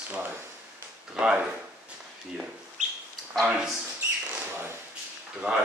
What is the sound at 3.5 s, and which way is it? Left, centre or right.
Speech, centre.